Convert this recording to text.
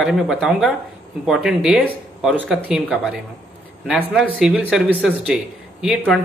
बारे में बताऊंगा, इंपॉर्टेंट डेज और उसका थीम का बारे में। National civil services day ये